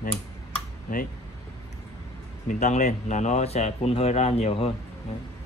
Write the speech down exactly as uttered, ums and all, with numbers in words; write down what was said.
Đây. Đấy. Mình tăng lên là nó sẽ phun hơi ra nhiều hơn. Đấy.